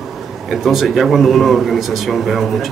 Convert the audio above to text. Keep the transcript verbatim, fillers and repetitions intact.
Entonces ya cuando una organización ve a un muchacho